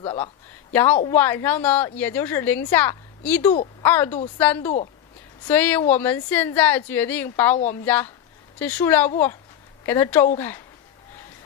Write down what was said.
了。然后晚上呢，也就是零下1度、2度、3度，所以我们现在决定把我们家这塑料布给它周开。